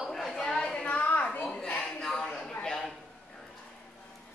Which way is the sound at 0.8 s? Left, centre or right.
Left.